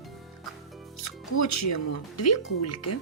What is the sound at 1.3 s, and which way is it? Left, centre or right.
Speech, left.